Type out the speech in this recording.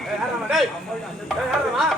டேய், யார்றா?